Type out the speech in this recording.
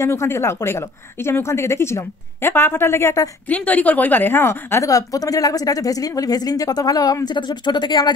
আমি ওখান থেকে লাউ পড়ে গেল, এই যে আমি ওখান থেকে দেখেছিলাম। পা ফাটার লেগে একটা ক্রিম তৈরি করবো এবারে। হ্যাঁ, আর দেখো, প্রথমে যেটা লাগবে সেটা হচ্ছে ভেসলিন। বলি ভেসলিন যে কত ভালো, সেটা তো ছোটো থেকে আমরা।